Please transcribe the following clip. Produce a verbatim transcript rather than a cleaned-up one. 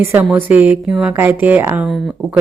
समोसे किंवा काय ते उकड.